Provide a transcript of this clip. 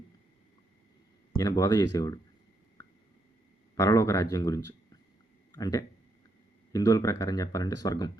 ఈయన బోధ చేసేవాడు పరలోక రాజ్యం గురించి. అంటే హిందువుల ప్రకారం చెప్పాలంటే స్వర్గం.